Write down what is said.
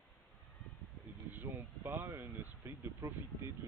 Ils n'ont pas un esprit de profiter d'une